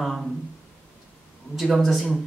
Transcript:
digamos assim,